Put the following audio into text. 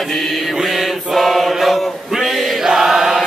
Will follow. We